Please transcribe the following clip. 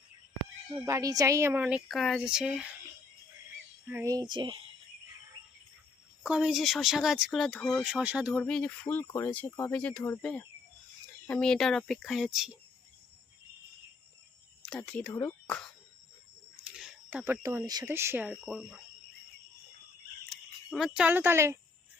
বাড়ি যাই, আমার অনেক কাজ আছে। আর এই যে কবে যে শশা গাছগুলো শশা ধরবে, এই যে ফুল করেছে, কবে যে ধরবে আমি এটার অপেক্ষায় আছি। তাড়াতাড়ি ধরুক, তারপর তোমাদের সাথে শেয়ার করব। আমার চলো তাহলে।